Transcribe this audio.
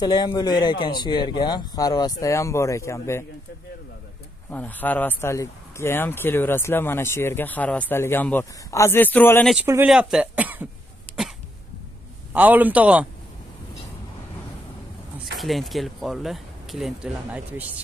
Ham bo'laver ekan shu yerga, xarvasta ham bor ekan. Mana xarvastalikka ham kelaverasizlar, mana shu yerga xarvastalik ham bor. Azbest trubalar necha pul bo'lyapti? Olim tog'a. Klient kelib qoldi. Klient bilan aytib eshitish.